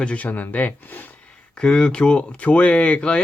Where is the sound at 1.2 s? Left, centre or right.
Centre.